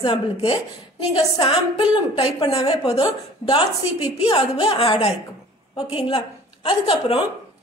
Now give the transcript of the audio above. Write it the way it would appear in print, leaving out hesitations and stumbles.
எக்ஸாம்பிளுக்கு நீங்கள் sample type பண்ணாவே போதும், .cpp அதுவே ஆட் ஆயிக்கும். ஓகேங்களா? அதுக்கப்புறம்